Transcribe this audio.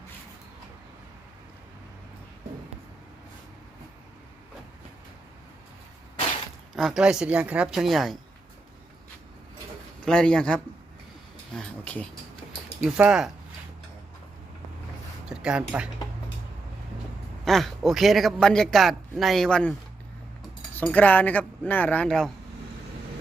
ใกล้เสร็จยังครับช่างใหญ่ ใกล้หรือยังครับ โอเค ยูฟ่า จัดการไป อ่ะโอเคนะครับ บรรยากาศในวันสงกรานต์นะครับ หน้าร้านเรา